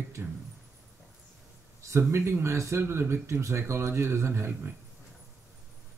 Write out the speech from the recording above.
Victim. Submitting myself to the victim psychology doesn't help me.